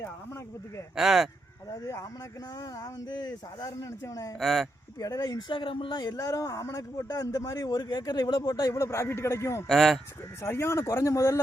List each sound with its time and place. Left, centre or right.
0.9 s speech: centre
2.8 s speech: left
3.8 s a man's voice: left
4.4 s speech: centre
4.9 s a man's voice: left
5.5 s speech: left
6.1 s a man's voice: left
8.8 s speech: left
9.6 s speech: centre
10.4 s speech: left